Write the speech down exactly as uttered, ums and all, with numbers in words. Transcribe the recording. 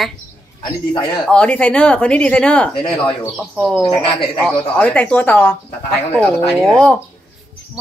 อันนี้ดีไซเนอร์ อ๋อดีไซเนอร์คนนี้ดีไซเนอร์ ดีไซเนอร์รออยู่ โอ้โห แต่งหน้าเสร็จแต่งตัวต่อ อ๋อแต่งตัวต่อ สไตล์เขาเลย โอ้โห เอาสไตล์นี้เลย